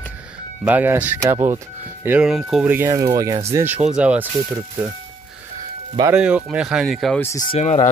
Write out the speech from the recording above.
Bagaj, kapot, elektron kovrigi ham yo'q ekan. Sizdan чехол заводской turibdi. Bari yo'q, mexanika, sistema.